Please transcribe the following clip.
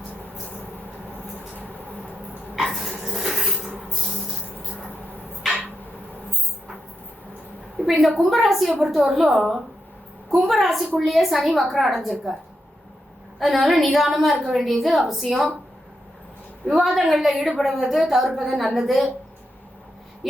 இப்போ இந்த கும்பராசியை பொறுத்தவரையிலும் கும்பராசிக்குள்ளேயே சனி வக்ரம் அடைஞ்சிருக்கார். அதனால நிதானமாக இருக்க வேண்டியது அவசியம். விவாதங்களில் ஈடுபடுவது தவிர்ப்பது நல்லது.